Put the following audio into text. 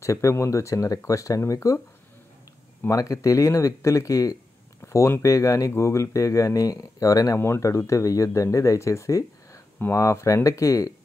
చెప్పే ముందు చిన్న రిక్వెస్ట్ అండి మీకు. మనకి తెలియని వ్యక్తులకి ఫోన్పే కానీ గూగుల్ పే కానీ ఎవరైనా అమౌంట్ అడిగితే వెయ్యొద్దండి దయచేసి. మా ఫ్రెండ్కి